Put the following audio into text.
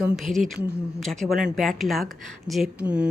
Very, যাকে বলেন bad luck, যে।